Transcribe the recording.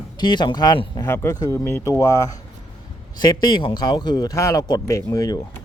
ที่สำคัญนะครับก็คือมีตัว safety ของเขาคือถ้าเรากดเบรกมืออยู่